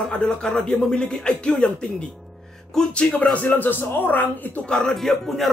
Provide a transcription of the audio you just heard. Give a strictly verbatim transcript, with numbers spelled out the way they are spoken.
Adalah karena dia memiliki I Q yang tinggi. Kunci keberhasilan seseorang itu karena dia punya